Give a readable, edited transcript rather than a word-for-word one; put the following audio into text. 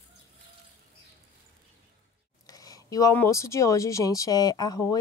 E o almoço de hoje, gente, é arroz.